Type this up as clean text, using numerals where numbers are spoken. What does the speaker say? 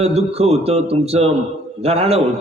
दुःख होतं, तुमचं घराणं होतं.